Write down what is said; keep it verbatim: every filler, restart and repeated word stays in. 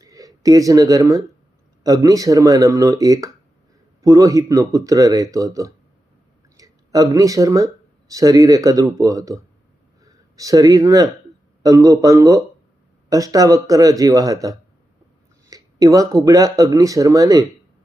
તે જ નગરમાં અગ્નિશર્મા નામનો એક પુરોહિતનો પુત્ર રહેતો હતો. અગ્નિશર્મા શરીરે કદરૂપો હતો. શરીરના અંગોપાંગો અષ્ટાવક્ર જેવા હતા. એવા કુબડા અગ્નિશર્માને.